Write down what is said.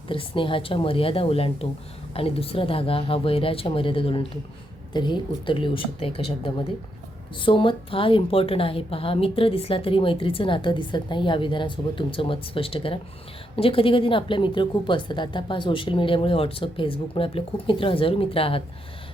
तर स्नेहाच्या मर्यादा ओलांडतो आणि दुसरा धागा हा वैराच्या मर्यादा ओलांडतो. तर हे उत्तर लिहू शकता एका शब्दामध्ये. सोमत फार इम्पॉर्टंट आहे. पहा, मित्र दिसला तरी मैत्रीचं नातं दिसत नाही या विधानासोबत तुमचं मत स्पष्ट करा. म्हणजे कधी कधी ना आपले मित्र खूप असतात. आता पहा, सोशल मीडियामुळे, व्हॉट्सअप, फेसबुकमुळे आपले खूप मित्र, हजारो मित्र आहात.